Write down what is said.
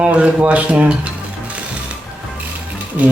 Nożyk właśnie.